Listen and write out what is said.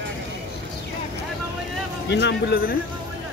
কি নাম বললো জানেন?